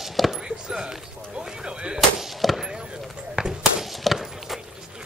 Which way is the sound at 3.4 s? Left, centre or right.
Right.